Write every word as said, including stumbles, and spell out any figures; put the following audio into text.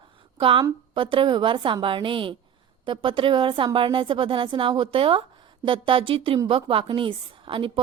काम पत्रव्यवहार सांभाळणे. तर पत्रव्यवहार सांभाळण्याचं प्रधानाचं नाव होतं दत्ताजी त्रिंबक वाकणीस आणि.